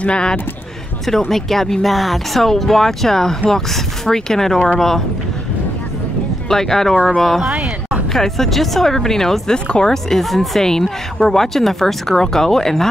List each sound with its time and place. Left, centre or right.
0.0 s speech: centre
1.3 s speech: centre
6.5 s speech: centre